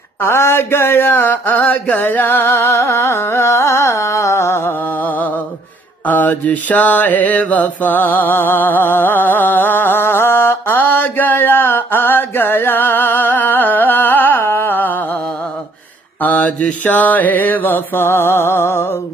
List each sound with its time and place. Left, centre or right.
0.2 s mantra: left
16.2 s music: left